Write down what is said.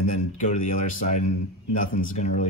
And then go to the other side and nothing's gonna really